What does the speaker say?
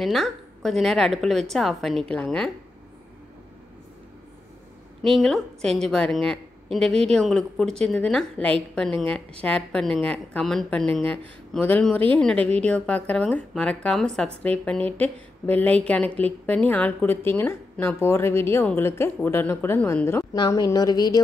கொஞ்ச நேரம் அடுப்பில் வச்சு ஆஃப் பண்ணிக்கலாங்க. நீங்களும் செஞ்சு பாருங்கள். இந்த வீடியோ உங்களுக்கு பிடிச்சிருந்ததுன்னா லைக் பண்ணுங்கள், ஷேர் பண்ணுங்கள், கமெண்ட் பண்ணுங்கள். முதல் முறையாக என்னோடய வீடியோவை பார்க்குறவங்க மறக்காமல் சப்ஸ்கிரைப் பண்ணிவிட்டு பெல் ஐக்கானை கிளிக் பண்ணி ஆள் கொடுத்தீங்கன்னா நான் போடுற வீடியோ உங்களுக்கு உடனுக்குடன் வந்துடும். நாம் இன்னொரு வீடியோ.